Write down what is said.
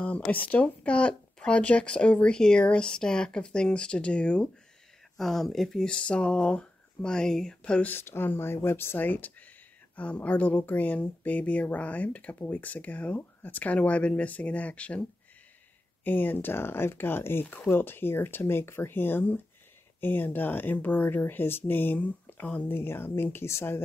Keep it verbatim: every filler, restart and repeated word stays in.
Um, I still got projects over here, a stack of things to do. Um, if you saw my post on my website, um, our little grandbaby arrived a couple weeks ago. That's kind of why I've been missing in action. And uh, I've got a quilt here to make for him and uh, embroider his name on the uh, minky side of